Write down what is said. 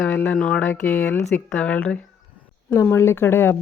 ಅವೆಲ್ಲ ನೋಡೋಕ್ಕೆ ಎಲ್ಲಿ ಸಿಗ್ತಾವೆ ಹೇಳ್ರಿ? ನಮ್ಮ ಹಳ್ಳಿ ಕಡೆ.